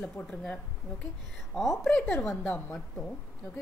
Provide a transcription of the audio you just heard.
போட்டுருங்க. Okay, operator வந்தால் மட்டும், ஓகே.